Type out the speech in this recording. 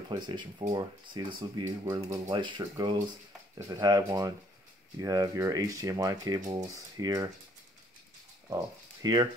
PlayStation 4. See, this will be where the little light strip goes if it had one. You have your HDMI cables here. Oh, here.